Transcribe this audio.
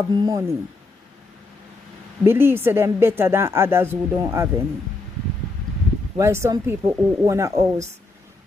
Money believe say them better than others who don't have any. Why some people who own a house